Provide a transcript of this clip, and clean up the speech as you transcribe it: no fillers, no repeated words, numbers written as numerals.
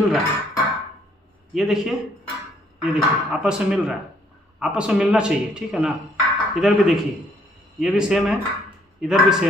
मिल रहा है। ये देखिए, ये देखिए, आपस में मिल रहा है, आपस में मिलना चाहिए, ठीक है ना। इधर भी देखिए, ये भी सेम है, इधर भी सेम।